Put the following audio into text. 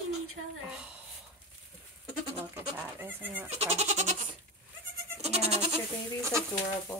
Each other. Oh, look at that. Isn't that precious? Yes, your baby's adorable.